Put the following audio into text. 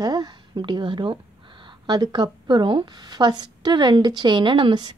இப்படி வரும். அதுக்கப்புறம் ஃபஸ்ட்டு 2 செயினை நம்ம